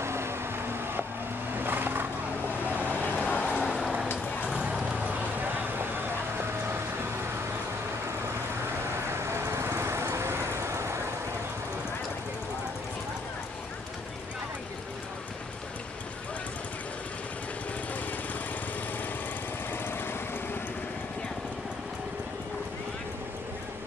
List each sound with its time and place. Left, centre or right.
0.0 s vehicle: right
1.6 s a sound: right
2.9 s vehicle: left
3.6 s vehicle: centre
9.1 s vehicle: right
19.8 s vehicle: left